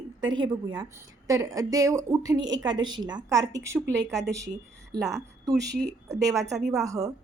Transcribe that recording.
तर हे बघूया. तर देव उठणी एकादशीला, कार्तिक शुक्ल एकादशीला तुळशी देवाचा विवाह.